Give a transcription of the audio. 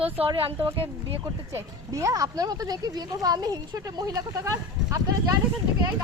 Sorry, আমি তোমাকে বিয়ে করতে চাই। বিয়ে? আপনার মতো মেয়েকে বিয়ে করবো আমি? হিংসুটে মহিলা কোথাকার! আপনারা যান এখান থেকে। এই।